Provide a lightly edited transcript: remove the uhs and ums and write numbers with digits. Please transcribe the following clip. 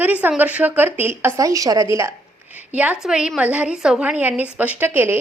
संघर्ष करतील असा इशारा दिला. याचवेळी मल्हारी चव्हाण यांनी स्पष्ट केले.